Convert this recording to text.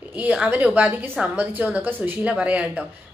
ഈ അവന്റെ ഉപാധിക്ക് സമ്മതിച്ചോ എന്നൊക്കെ സുശീല പറയാം കേട്ടോ.